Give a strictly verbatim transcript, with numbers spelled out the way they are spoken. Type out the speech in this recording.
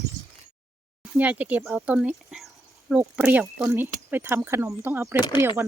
ยายจะเก็บเอาต้นนี้ ลูกเปรี้ยวต้นนี้ ไปทำขนมต้องเอาเปรี้ยวๆหวาน